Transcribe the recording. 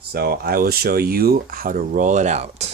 So I will show you how to roll it out.